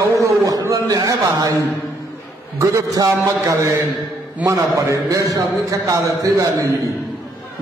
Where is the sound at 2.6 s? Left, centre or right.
Right.